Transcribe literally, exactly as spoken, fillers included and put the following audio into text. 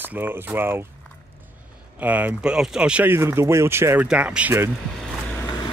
Look as well. Um, but I'll, I'll show you the, the wheelchair adaptation.